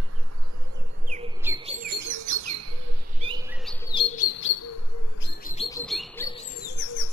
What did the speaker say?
(no speech)